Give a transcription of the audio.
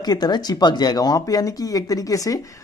की तरह चिपक जाएगा वहां पे, यानी कि एक तरीके से।